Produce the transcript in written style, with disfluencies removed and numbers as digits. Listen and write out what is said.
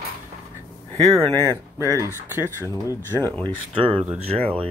Here in Aunt Betty's kitchen, we gently stir the jelly.